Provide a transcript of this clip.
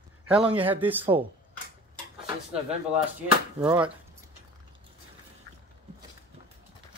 How long you had this for? Since November last year. Right.